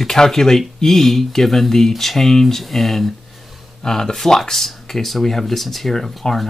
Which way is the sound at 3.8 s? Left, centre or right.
Centre.